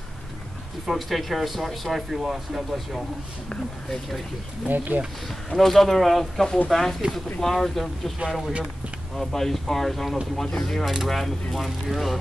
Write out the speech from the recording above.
You folks take care. Sorry for your loss. God bless you all. Thank you. Thank you. And those other couple of baskets with the flowers, they're just right over here by these cars. I don't know if you want them here. I can grab them if you want them here. Or.